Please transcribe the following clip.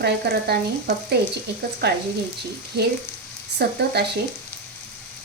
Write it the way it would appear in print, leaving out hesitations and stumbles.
Fry करताना फक्त याची एकच काळजी घ्यायची, हे सतत असे.